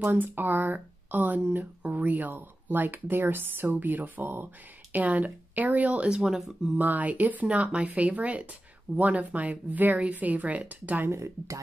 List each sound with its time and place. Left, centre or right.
0.0 s speech: right; by 6.5 s centre
6.8 s speech: right
11.1 s speech: right